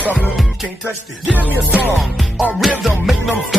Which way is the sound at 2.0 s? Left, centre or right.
Centre.